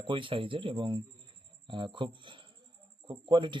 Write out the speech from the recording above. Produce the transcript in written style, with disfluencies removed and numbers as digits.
একই সাইজের এবং খুব খুব কোয়ালিটি।